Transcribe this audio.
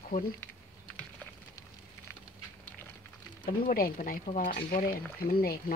คน แต่มันบ่แดงปานใด เพราะว่าอันบ่ได้อันให้มันแดงเนาะ